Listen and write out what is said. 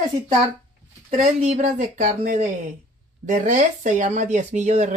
Necesitar 3 libras de carne de res, se llama diezmillo de res.